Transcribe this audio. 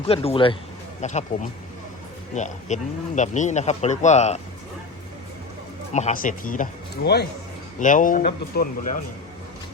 เพื่อนดูเลยนะครับผม เนี่ยเห็นแบบนี้นะครับเขาเรียกว่า มหาเศรษฐีนะ โอ้ย แล้ว อันดับต้นๆหมดแล้วนี่